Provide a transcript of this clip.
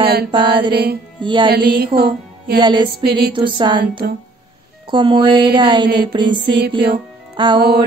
Al Padre, y al Hijo, y al Espíritu Santo, como era en el principio, ahora